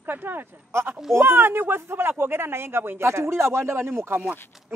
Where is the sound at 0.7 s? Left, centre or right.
Right.